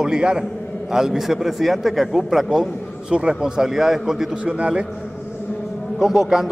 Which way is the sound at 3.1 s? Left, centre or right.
Centre.